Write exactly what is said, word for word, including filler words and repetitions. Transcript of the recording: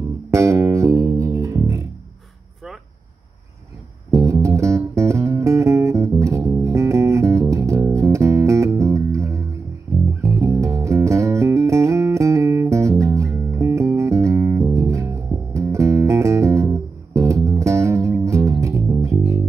Front.